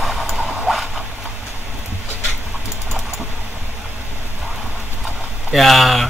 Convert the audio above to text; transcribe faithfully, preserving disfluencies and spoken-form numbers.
Ya.